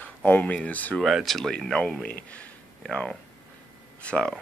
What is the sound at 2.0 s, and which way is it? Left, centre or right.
Speech, left.